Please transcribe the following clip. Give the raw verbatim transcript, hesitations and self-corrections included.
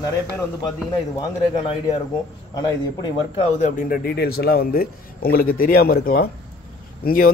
நிறைய பேர் வந்து பார்த்தீங்கன்னா இது வாங்குறதுக்கான ஐடியா இருக்கும். ஆனால் இது எப்படி ஒர்க் ஆகுது அப்படின்ற டீட்டெயில்ஸ் எல்லாம் வந்து உங்களுக்கு தெரியாமல் இருக்கலாம். இங்கே வந்து.